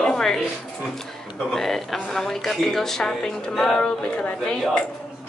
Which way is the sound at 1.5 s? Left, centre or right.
Centre.